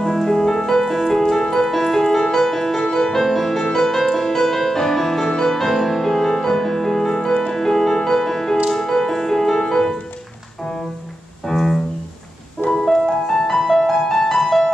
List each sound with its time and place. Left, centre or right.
0.1 s music: centre
0.9 s music: centre
1.2 s music: centre
11.4 s music: centre